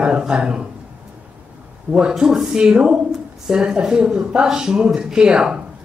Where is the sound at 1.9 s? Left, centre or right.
Right.